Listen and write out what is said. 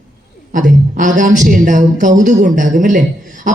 അതെ, ആകാംക്ഷയുണ്ടാകും, കൗതുകം ഉണ്ടാകും അല്ലേ?